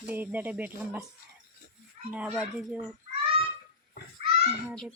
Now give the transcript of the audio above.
બે દડે બેટ રમવા. અને આ બાજુ જો.